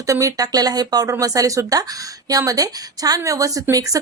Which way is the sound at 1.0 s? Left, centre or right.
Right.